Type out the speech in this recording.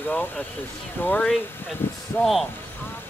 That's his story and song.